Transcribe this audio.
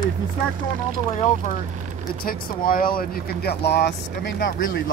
If you start going all the way over, it takes a while and you can get lost. I mean, not really lost.